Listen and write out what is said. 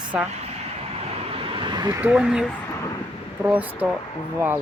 Бутонів просто валом.